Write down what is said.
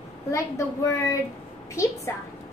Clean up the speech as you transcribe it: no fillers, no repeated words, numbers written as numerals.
Like the word pizza.